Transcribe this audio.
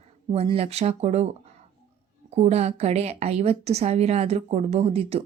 1 ಲಕ್ಷ ಕೊಡೋ ಕೂಡ ಕಡೆ 50,000 ಆದರೂ ಕೊಡಬಹುದಿತ್ತು.